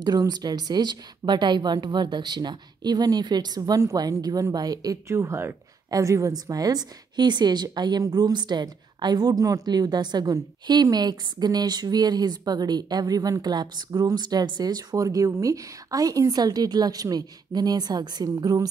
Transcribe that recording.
Groom's dad says, but I want Vardakshina, even if it's one coin given by a true heart. Everyone smiles. He says, I am groom's dad. I would not leave the sagun. He makes Ganesh wear his pagdi. Everyone claps. Groom's dad says, forgive me, I insulted Lakshmi. Ganesh hugs him. Groom's